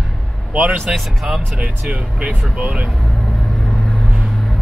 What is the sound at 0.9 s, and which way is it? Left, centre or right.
Speech, centre.